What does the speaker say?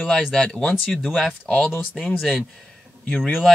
Realize that once you do after all those things and you realize.